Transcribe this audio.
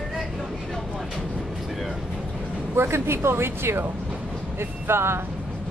Yeah. Where can people reach you if?